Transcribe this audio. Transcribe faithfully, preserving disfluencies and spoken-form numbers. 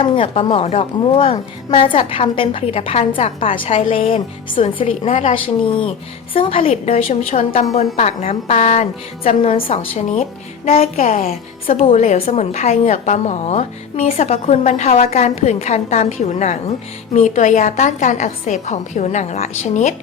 เหงือกปลาหมอดอกม่วง มาจัดทำเป็นผลิตภัณฑ์จากป่าชายเลน ศูนย์สิรินาถราชินี ซึ่งผลิตโดยชุมชนตำบลปากน้ำปานจำนวน สอง ชนิด ได้แก่ สบู่เหลวสมุนไพรเหงือกปลาหมอ มีสรรพคุณบรรเทาอาการผื่นคันตามผิวหนัง มีตัวยาต้านการอักเสบของผิวหนังหลายชนิด